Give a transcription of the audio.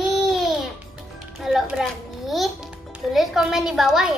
Kalau berani, tulis komen di bawah ya.